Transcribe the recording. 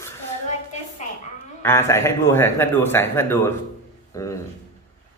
เดี๋ยวเราจะใส่อะไร ใส่ให้ดูใส่ให้เพื่อนดูใส่ให้เพื่อนดู